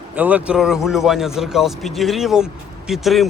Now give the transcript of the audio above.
Електрорегулювання дзеркал з підігрівом, підтримка.